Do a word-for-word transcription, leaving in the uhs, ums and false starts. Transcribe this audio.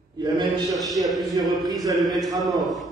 Il a même cherché à plusieurs reprises à le mettre à mort.